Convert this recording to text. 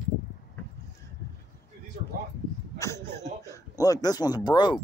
Dude, these are rotten. I don't want to walk on them. Look, this one's broke.